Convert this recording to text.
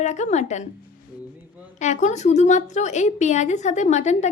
রাখা মাটন। এখন শুধুমাত্র এই পেঁয়াজের সাথে মাটনটাকে।